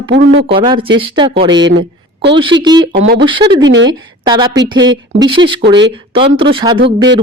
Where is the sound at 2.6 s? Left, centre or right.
Centre.